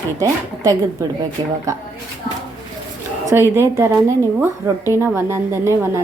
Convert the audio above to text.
ಇದೆ, ತೆಗೆದು ಬಿಡ್ಬೇಕು ಇವಾಗ. ಸೊ ಇದೇ ಥರನೇ ನೀವು ರೊಟ್ಟಿನ ಒಂದೊಂದನ್ನೇ.